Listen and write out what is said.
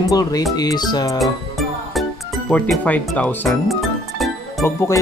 Symbol rate is 45,000. Huwag po kayo